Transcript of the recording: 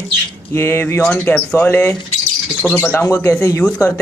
ये avian capsule है, इसको मैं बताऊंगा कैसे यूज़ करते।